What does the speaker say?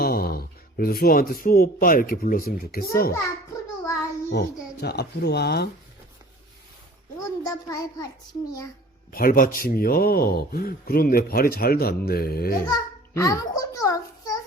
그래서 수호한테 수호 오빠 이렇게 불렀으면 좋겠어? 이거 앞으로 와. 이제. 자, 앞으로 와. 이건 나 발 받침이야. 발받침이요? 그렇네. 발이 잘 닿네. 내가 아무것도 없어서.